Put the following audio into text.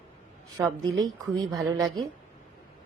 সব দিলেই খুবই ভালো লাগে।